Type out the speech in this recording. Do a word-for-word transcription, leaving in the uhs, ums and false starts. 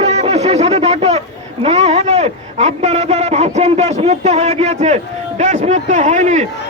অবশ্যই সাথে থাকবো, না হলে আপনারা যারা ভাবছেন দেশ মুক্ত হয়ে গিয়েছে, দেশ মুক্ত হয়নি।